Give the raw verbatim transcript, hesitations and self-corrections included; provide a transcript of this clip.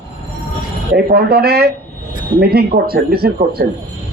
এই পল্টনে মিটিং করছেন, মিছিল করছেন।